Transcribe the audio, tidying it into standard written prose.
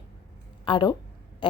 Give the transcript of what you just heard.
আরও।